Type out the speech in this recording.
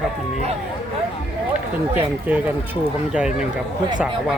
ครับวันนี้ เป็นแกนเจอกันชูบางใหญ่1กับพฤกษาวา